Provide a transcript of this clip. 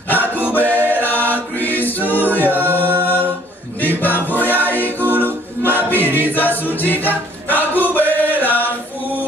Akubwera Kristuyo ndi mphamvu yayikulu, mapiri zasunthika, akubwera.